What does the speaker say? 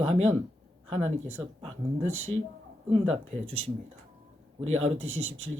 하면 하나님께서 반드시 응답해 주십니다. 우리 RUTC 17기.